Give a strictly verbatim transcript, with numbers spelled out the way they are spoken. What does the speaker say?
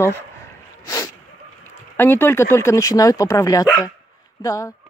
Они только-только начинают поправляться. Да.